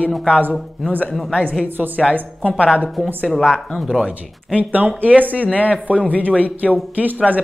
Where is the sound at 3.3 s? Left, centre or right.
Centre.